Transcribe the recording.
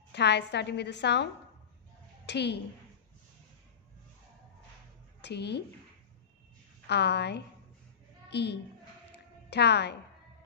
Tie starting with the sound T. T I E. Tie.